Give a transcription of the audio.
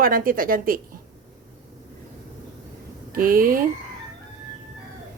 Nanti tak cantik. Okey.